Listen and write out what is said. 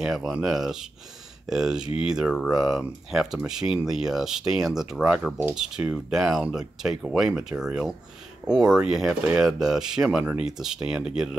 Have on this is you either have to machine the stand that the rocker bolts to down to take away material, or you have to add a shim underneath the stand to get it.